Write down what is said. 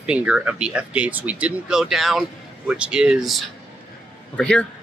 Finger of the F gates we didn't go down, which is over here.